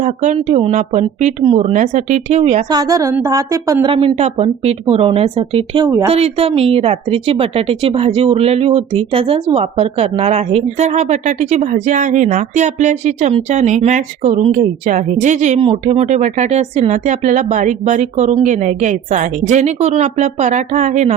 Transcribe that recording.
झाकण ठेवून आपण पीठ मुरण्यासाठी ठेवूया. साधारण 10 ते 15 मिनिटं आपण पीठ मुरवण्यासाठी ठेवूया. तर इथं मी रात्रीची बटाट्याची भाजी उरलेली होती, त्याचाच वापर करणार आहे. तर हा बटाट्याची भाजी आहे ना, ती आपल्या अशी चमच्याने मॅश करून घ्यायची आहे. जे जे मोठे मोठे बटाटे असतील ना, ते आपल्याला बारीक बारीक करून घ्यायचं आहे, जेणेकरून आपला पराठा आहे ना.